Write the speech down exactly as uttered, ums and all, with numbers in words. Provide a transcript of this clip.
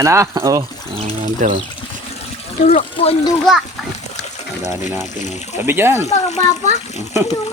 Na, oh. Ah, hunter, oh. Tulok po ang duga. Nadali natin, oh. Tabi dyan. Mga papa.